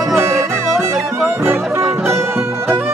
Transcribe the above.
Seguimos, seguimos.